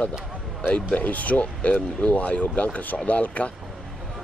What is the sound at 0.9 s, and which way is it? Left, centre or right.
Speech, left.